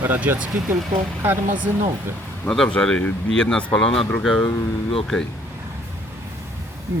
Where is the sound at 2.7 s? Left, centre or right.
Centre.